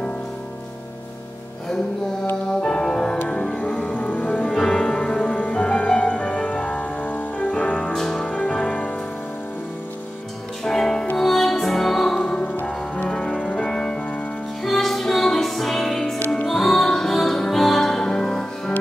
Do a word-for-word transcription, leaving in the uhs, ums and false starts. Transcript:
And now you're here. Took a trip while I was gone. I cashed in all my savings and bought an Eldorado.